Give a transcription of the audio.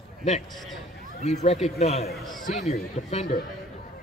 Next, we recognize senior defender